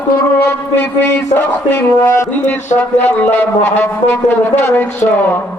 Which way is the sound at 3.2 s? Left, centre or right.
Left.